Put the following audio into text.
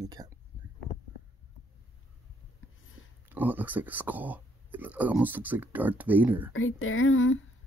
Oh, it looks like a skull. It almost looks like Darth Vader. Right there, huh?